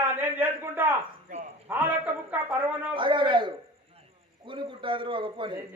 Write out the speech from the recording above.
నేను చేసుకుంటా. పాలొక్క బుక్క పర్వనో. ఆగా కాదు, కూని పుట్టాదురు ఒక పోనీ.